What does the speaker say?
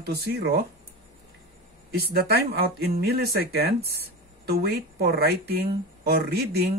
To 0 is the timeout in milliseconds to wait for writing or reading.